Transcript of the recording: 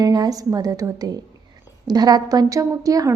मिळण्यास मदत होते. घरात पंचमुखी.